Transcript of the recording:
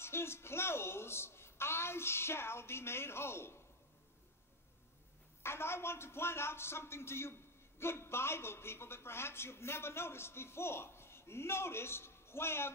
His clothes, I shall be made whole. And I want to point out something to you good Bible people that perhaps you've never noticed before. Notice where